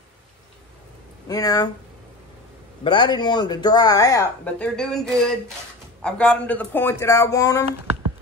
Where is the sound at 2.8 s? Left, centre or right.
Centre.